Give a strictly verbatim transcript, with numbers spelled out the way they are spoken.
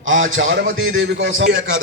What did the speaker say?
ఆ చారుమతీ దేవి కోసం ఏకాదశి.